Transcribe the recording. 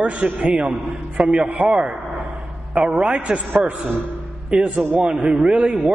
Worship Him from your heart. A righteous person is the one who really